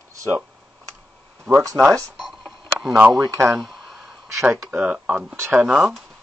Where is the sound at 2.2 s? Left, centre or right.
Centre.